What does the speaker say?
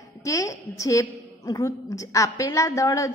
કે જે આપેલા દળ.